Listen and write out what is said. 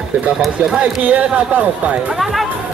เป็นบอลของเสี่ยวไพ่ทีนะครับป้าออกไป